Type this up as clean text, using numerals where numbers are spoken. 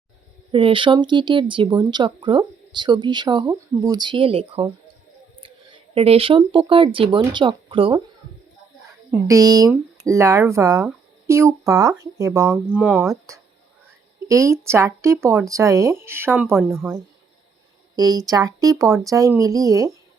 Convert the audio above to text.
রেশম কীটের জীবনচক্র ছবিসহ বুঝিয়ে লেখো। রেশম পোকার জীবনচক্র ডিম, লার্ভা, পিউপা এবং মথ এই চারটি পর্যায়ে সম্পন্ন হয়। এই চারটি পর্যায় মিলিয়ে।